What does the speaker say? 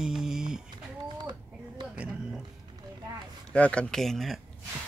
เป็น ก็กางเกงนะฮะ